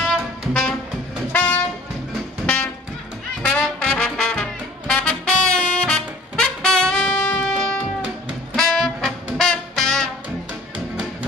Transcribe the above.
(no speech)